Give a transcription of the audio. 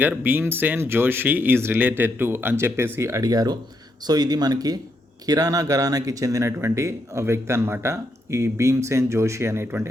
Bhimsen Joshi is related to అని చెప్పేసి అడిగారు. సో ఇది మనకి కిరాణా ఘరానాకి చెందినటువంటి వ్యక్తి అనమాట ఈ భీమ్సేన్ జోషి అనేటువంటి.